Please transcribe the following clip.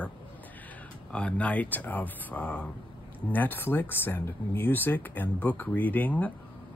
A night of Netflix and music and book reading.